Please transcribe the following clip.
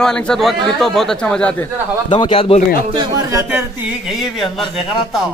वाले के साथ वक्त भी तो बहुत अच्छा मजा आते हैं। दमा क्या बोल रहे हैं? जाते रहती है, ये भी अंदर देख रहा था।